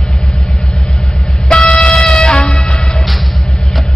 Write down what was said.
(no speech)